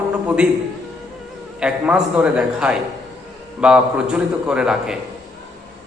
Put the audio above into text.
প্রদীপ এক মাস ধরে দেখায় বা প্রজ্বলিত করে রাখে।